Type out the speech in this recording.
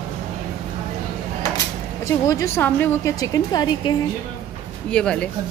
अच्छा, वो जो सामने वो क्या चिकनकारी के हैं ये वाले?